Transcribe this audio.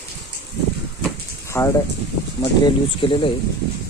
Hard material use केलेलं आहे.